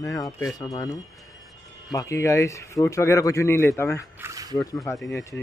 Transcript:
आप ऐसा मानो। बाकी गाइस फ्रूट्स वगैरह कुछ भी नहीं लेता मैं, फ्रूट्स में खाते नहीं, अच्छे नहीं।